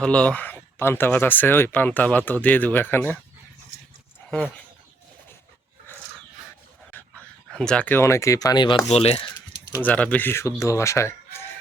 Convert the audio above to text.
হলো পান্তা ভাত আছে, ওই পান্তা ভাতও দিয়ে দেবো এখানে। হ্যাঁ, যাকে অনেকেই পানি ভাত বলে, যারা বেশি শুদ্ধ ভাষায়।